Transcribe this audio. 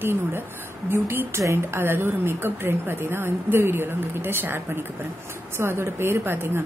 Beauty trend, அதாவது ஒரு makeup trend பற்றி தான் இந்த வீடியோவில் உங்ககிட்ட ஷேர் பண்ணிக்க போகிறேன். ஸோ அதோட பேர் பார்த்தீங்க.